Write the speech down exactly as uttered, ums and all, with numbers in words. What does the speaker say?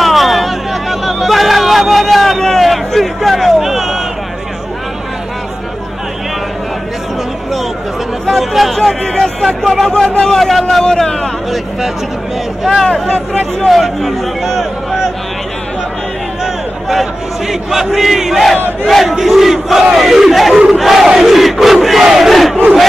Vai a lavorare, zingaro! Nessuno mi blocca, stanno Sono tre giorni che sta qua, ma quando vai a lavorare? Guarda che faccia di merda! Eh, sono tre giorni! venticinque aprile! venticinque aprile! venticinque aprile!